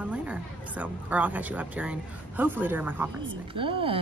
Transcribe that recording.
Later. So, or I'll catch you up during, hopefully during my conference today. Good.